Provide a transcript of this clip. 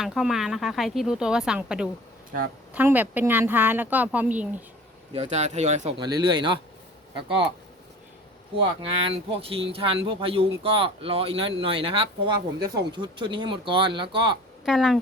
งเข้ามานะคะ ใครที่รู้ตัวว่าสั่งประดู ครับ ทั้งแบบเป็นงานท้ายแล้วก็พร้อมยิง เดี๋ยวจะทยอยส่งกันเรื่อยๆเนาะ แล้วก็ พวกงานพวกชิงชัน พวกพยุงก็รออีกหน่อยนะครับ เพราะว่าผมจะส่งชุดนี้ให้หมดก่อน แล้วก็ กำลัง